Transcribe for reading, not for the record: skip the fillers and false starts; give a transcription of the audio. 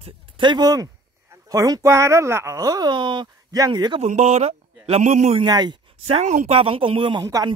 Thế Vương, hồi hôm qua đó là ở Gia Nghĩa cái vườn bơ đó là mưa 10 ngày. Sáng hôm qua vẫn còn mưa mà hôm qua anh.